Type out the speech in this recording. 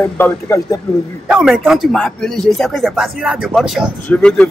Bawetika, je t'ai plus revu. Non, mais quand tu m'as appelé, je sais que c'est passé là de bonnes choses. Je veux te